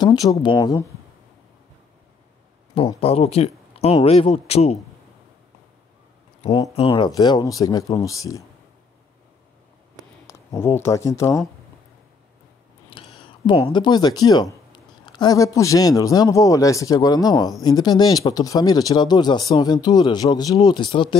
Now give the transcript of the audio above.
Tem muito jogo bom, viu? Bom, parou aqui. Unravel 2. Unravel, não sei como é que pronuncia. Vamos voltar aqui então. Bom, depois daqui, ó, aí vai por gêneros, né? Eu não vou olhar isso aqui agora não, ó. Independente, para toda família, tiradores, ação, aventura, jogos de luta, estratégia.